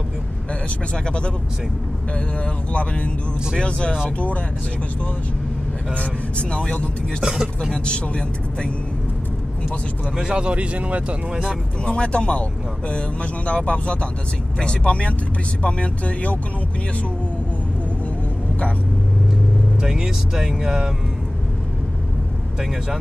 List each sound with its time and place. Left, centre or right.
0.9 s speech: left
2.4 s speech: left
5.9 s speech: left
7.2 s speech: centre
7.7 s speech: left
10.1 s speech: centre
11.8 s speech: left
19.8 s speech: centre